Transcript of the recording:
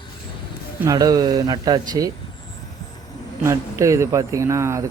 நடவு நட்டாச்சு. நட்டு இது பார்த்திங்கன்னா.